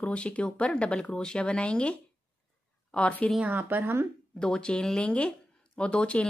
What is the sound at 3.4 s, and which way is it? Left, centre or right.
Speech, right.